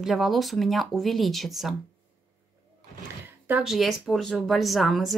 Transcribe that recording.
Для волос у меня увеличится. Также я использую бальзам из